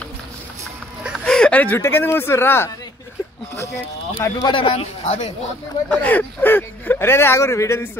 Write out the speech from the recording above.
అరే జుట్టు కింద కూస్తుర్రా. Happy birthday man. అరే అరే ఆగురు, వీడియో తీస్తు.